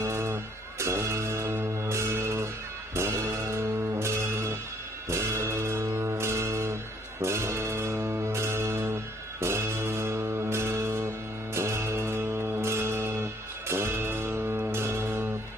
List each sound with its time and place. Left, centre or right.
0.0 s music: right